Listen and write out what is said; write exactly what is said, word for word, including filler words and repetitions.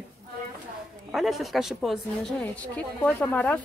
Olha esses cachipozinhos, gente. Que coisa maravilhosa.